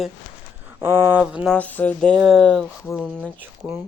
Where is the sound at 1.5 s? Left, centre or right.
Centre.